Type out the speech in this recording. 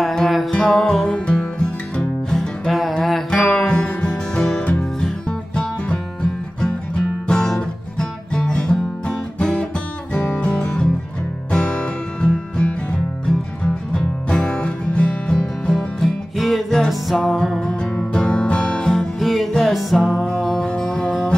Back home, back home. Hear the song, hear the song.